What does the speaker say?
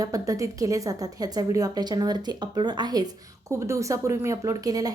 पद्धतीत केले जातात ह्याचा व्हिडिओ आपल्या चॅनलवरती अपलोड आहेच, खूप दिवसापूर्वी मी अपलोड केलेला आहे.